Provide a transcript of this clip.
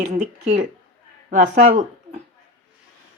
இருந்து கீழ் வசாவு.